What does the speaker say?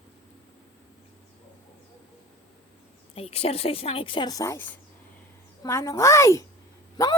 Ay, exercise ng exercise. Manong, ay!